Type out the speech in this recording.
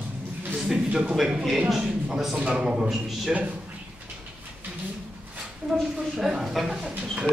Jest tych widokówek 5, one są darmowe oczywiście. Może proszę. Tak?